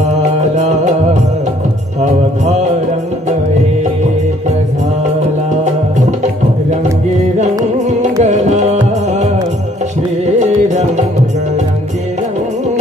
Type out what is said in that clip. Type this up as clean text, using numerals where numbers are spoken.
आला, अवघा रंग एक झाला, रंगी रंगला श्रीरंग रंगी.